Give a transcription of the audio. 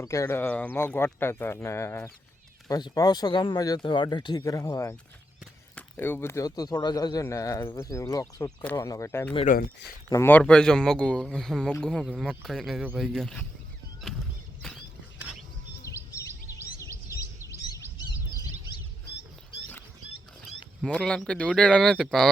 કેડ મગ વાટતા હતા ને પછી પાવસો ગામમાં જતો આડો ઠીક રહેવા એવું બધું હતું થોડા જાજો ને પછી વ્લોગ શૂટ કરવાનો કઈ ટાઈમ મળ્યો ને. મોરભાઈ જો મગું મગું શું મગ ખાઈને જો ભાઈ ગયા. મોરલાને કદી ઉડેડા નથી.